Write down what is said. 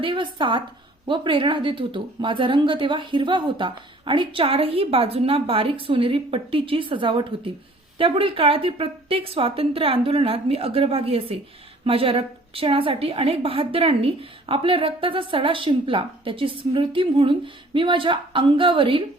सदैव साथ व प्रेरणा देत होतो. माझा रंग तेव्हा हिरवा होता आणि चारही बाजूंना बारीक सोनेरी पट्टीची सजावट होती. त्यापुढील काळातील प्रत्येक स्वातंत्र्य आंदोलनात मी अग्रभागी असे. माझ्या रक्षणासाठी अनेक बहादरांनी आपल्या रक्ताचा सडा शिंपला. त्याची स्मृती म्हणून मी माझ्या अंगावरील.